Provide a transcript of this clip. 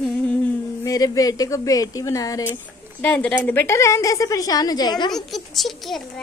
मेरे बेटे को बेटी बना रहे। रहने दो, रहने दो बेटा, रहने दो, ऐसे परेशान हो जाएगा।